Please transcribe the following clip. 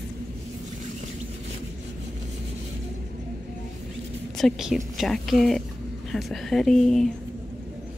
It's a cute jacket. Has a hoodie.